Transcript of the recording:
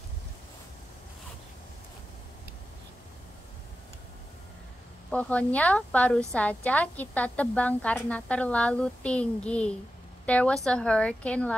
Pohonnya baru saja kita tebang karena terlalu tinggi. There was a hurricane.